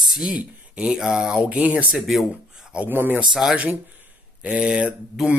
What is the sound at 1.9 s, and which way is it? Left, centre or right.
Speech, centre.